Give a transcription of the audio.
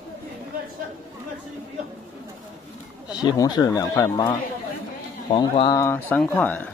西红柿2块8，黄瓜3块。